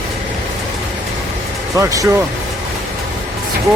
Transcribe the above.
Так що.